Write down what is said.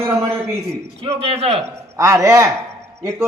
રમણીઓ કી છે. શું કે છે? આ રે એક તો.